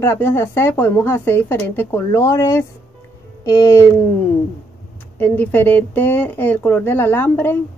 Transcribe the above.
Rápidos de hacer, podemos hacer diferentes colores en diferente el color del alambre.